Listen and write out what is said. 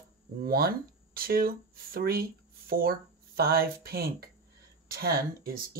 1, 2, 3, 4, 5 pink. 10 is